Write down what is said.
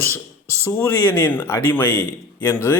சூரியனின் அடிமை என்று.